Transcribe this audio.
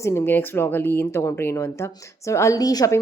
ನಿಮಗೆ ನೆಕ್ಸ್ಟ್ ವ್ಲಾಗಲ್ಲಿ ಏನು ತೊಗೊಂಡ್ರು ಏನು ಅಂತ. ಸೊ ಅಲ್ಲಿ ಶಾಪಿಂಗ್.